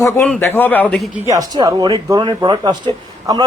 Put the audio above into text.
থাকুন, দেখা হবে। আরো দেখি কি কি আসছে, আরো অনেক ধরনের প্রোডাক্ট আসছে। আমরা।